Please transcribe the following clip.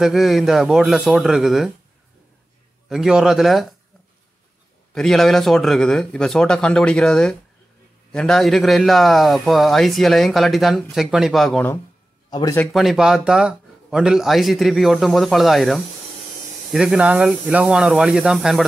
இந்த போர்டில் சோட்டு இருக்குது. எங்கேயோ ஒரு இடத்துல பெரிய அளவில் சோட்டு இருக்குது. இப்போ சோட்டை கண்டுபிடிக்கிறது ஏண்டா இருக்கிற எல்லா இப்போ ஐசிஎலையும் கலட்டி தான் செக் பண்ணி பார்க்கணும். அப்படி செக் பண்ணி பார்த்தா ஒன்றில் ஐசி திருப்பி ஓட்டும் போது பழுதாயிரும். இதுக்கு நாங்கள் இலகுவான ஒரு வழியை தான் பயன்படுத்த.